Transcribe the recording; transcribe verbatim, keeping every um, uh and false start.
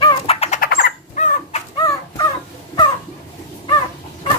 (no speech)